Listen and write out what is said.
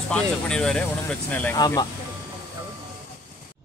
Sponsor பண்ணிடுவாரு, ஒன்றும் பிரச்சனை இல்லை. ஆமாம்.